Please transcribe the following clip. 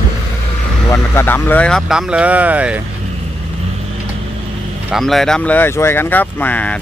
วนก็ดำเลยครับดำเลย ดำเลยดำเลยช่วยกันครับมา